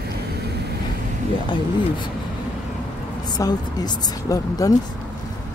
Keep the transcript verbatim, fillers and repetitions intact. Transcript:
Where I live, Southeast London.